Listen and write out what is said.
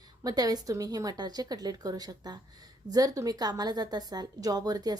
मग त्यावेळेस तुम्ही हे मटारचे कटलेट करू शकता. जर तुम्ही कामाला जात असाल, जॉबवरती.